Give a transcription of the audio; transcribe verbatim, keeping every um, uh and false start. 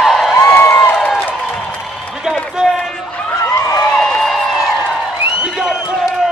We got Ben. We got Petter.